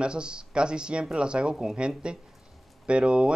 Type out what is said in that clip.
Esas casi siempre las hago con gente, pero bueno.